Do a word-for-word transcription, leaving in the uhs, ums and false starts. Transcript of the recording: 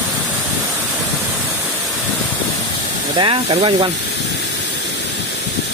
Đá cảnh quan xung quanh.